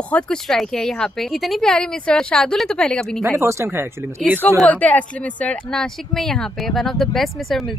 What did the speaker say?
बहुत कुछ ट्राई किया है यहाँ पे। इतनी प्यारी मिसळ शार्दुल ने तो पहले कभी नहीं खाई। मैंने फर्स्ट टाइम खाया एक्चुअली। इसको बोलते हैं असली मिसळ। नासिक में यहाँ पे one of the best misal मिलती।